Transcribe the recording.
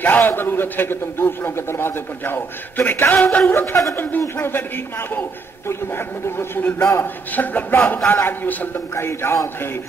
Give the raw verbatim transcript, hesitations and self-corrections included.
क्या जरूरत है कि तुम दूसरों के दरवाजे पर जाओ, तुम्हें क्या जरूरत है कि तुम दूसरों से भीख मांगो। तो ये मोहम्मद रसूलुल्लाह सल्लल्लाहु ताला अलैहि वसल्लम का एजाज है।